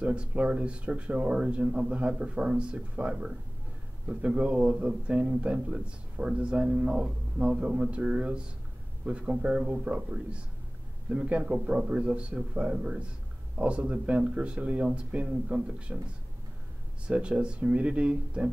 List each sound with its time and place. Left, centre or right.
0.0 s a man's voice: centre
17.1 s a man's voice: centre